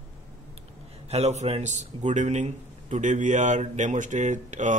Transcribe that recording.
Hello friends, good evening. Today we are demonstrate